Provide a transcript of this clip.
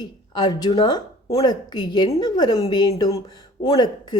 அர்ஜுனா, உனக்கு என்ன வரம் வேண்டும்? உனக்கு